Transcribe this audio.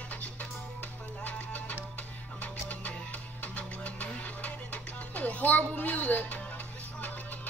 This is horrible music.